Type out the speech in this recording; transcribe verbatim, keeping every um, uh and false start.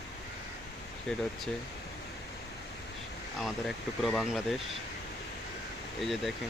সেটা হচ্ছে আমাদের এক টুকরো বাংলাদেশ। এই যে দেখেন।